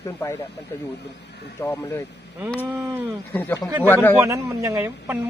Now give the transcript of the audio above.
ขึ้นไปเนี่ยมันจะอยู่บนจอมมันเลย อืม จอม ขึ้นไปบนกวนนั้นมันยังไงมัน